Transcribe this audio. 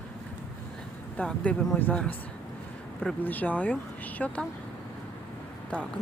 Так, дивимось зараз. Приближаю, що там. Так.